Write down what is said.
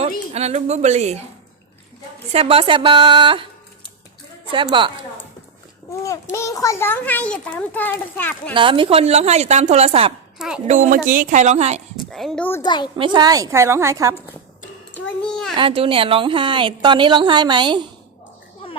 อันนั้นลูกบลูเบอร์รี่แซ่บบอแซ่บบอแซ่บบอ เนี่ยมีคนร้องไห้อยู่ตามโทรศัพท์นะ เหรอมีคนร้องไห้อยู่ตามโทรศัพท์ ใช่ ดูเมื่อกี้ใครร้องไห้ ดูด้วย ไม่ใช่ ใครร้องไห้ครับ ตัวเนี่ย จูเนียร์ร้องไห้ ตอนนี้ร้องไห้ไหม